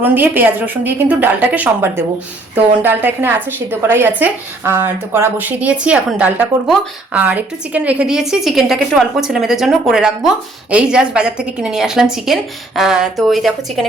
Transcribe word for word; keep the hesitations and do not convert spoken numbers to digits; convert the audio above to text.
দিয়ে পেঁয়াজ রসুন দিয়ে কিন্তু ডালটাকে সম্বার দেবো। তো ডালটা এখানে আছে, সিদ্ধ করাই আছে। আর তো কড়া বসিয়ে দিয়েছি, এখন ডালটা করব। আর একটু চিকেন রেখে দিয়েছি, চিকেনটাকে একটু অল্প ছেলে মেয়েদের জন্য করে রাখবো। এই জাস্ট বাজার থেকে কিনে নিয়ে আসলাম চিকেন। তো এই দেখো চিকেন।